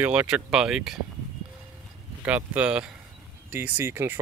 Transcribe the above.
The electric bike. Got the DC control.